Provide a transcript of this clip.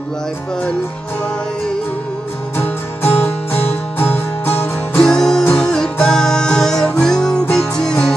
Life unkind. Goodbye, Ruby.